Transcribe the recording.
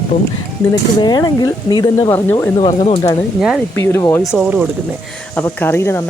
അപ്പം നിനക്ക് വേണമെങ്കിൽ നീ തന്നെ പറഞ്ഞു എന്ന് പറഞ്ഞതുകൊണ്ടാണ് ഞാനിപ്പോൾ ഈ ഒരു വോയിസ് ഓവർ കൊടുക്കുന്നത്. അപ്പോൾ കറിയിൽ നന്നായി.